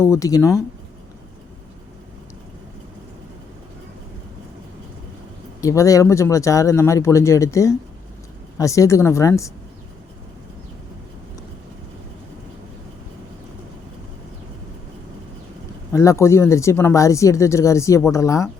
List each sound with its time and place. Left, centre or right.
0.0 s speech: centre
5.5 s speech: centre
15.9 s speech: centre